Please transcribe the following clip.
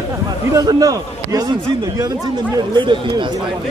He doesn't know. He hasn't seen the. You haven't seen the latest news.